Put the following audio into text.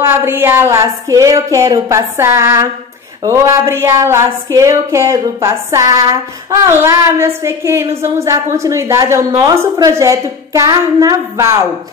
Abre alas que eu quero passar. Oh, abre alas que eu quero passar. Olá, meus pequenos, vamos dar continuidade ao nosso projeto Carnaval.